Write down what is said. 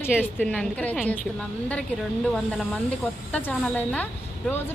చేస్తున్నందుకు thank you. చేస్తున్న అందరికీ 200 మంది కొత్త ఛానల్ అయినా రోజు.